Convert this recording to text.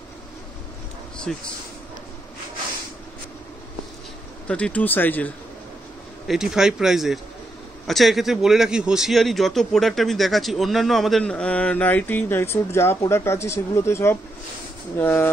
6, 32 সাইজের, 85 প্রাইসের। আচ্ছা, এক্ষেত্রে বলে রাখি, হোশিয়ারি যত প্রোডাক্ট আমি দেখাচ্ছি, অন্যান্য আমাদের nightie, night sweet যা প্রোডাক্ট আছে সেগুলোতে সব।